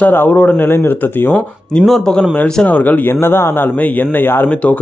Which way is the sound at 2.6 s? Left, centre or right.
Left.